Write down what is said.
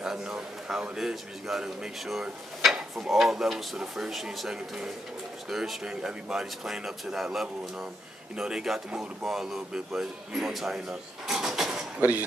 I know how it is. We just got to make sure from all levels to the first string, second string, third string, everybody's playing up to that level. And, you know, they got to move the ball a little bit, but we're going to tighten up. What did you